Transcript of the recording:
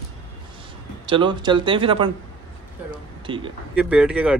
चलो चलते हैं फिर अपन। चलो ठीक है। ये बैठ के गाड़ी।